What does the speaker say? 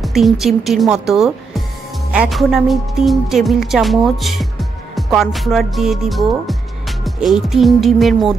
3 চিমটির মতো। এখন আমি 3 টেবিল চামচ কর্নফ্লাওয়ার দিয়ে দিব এই 3 ডিমের।